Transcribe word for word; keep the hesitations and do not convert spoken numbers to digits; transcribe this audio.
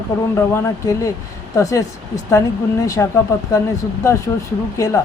करून रवाना केले. तसेच स्थानिक गुन्हे शाखा पथकाने सुद्धा शोध सुरू केला.